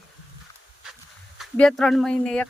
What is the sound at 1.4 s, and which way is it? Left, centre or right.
Speech, centre.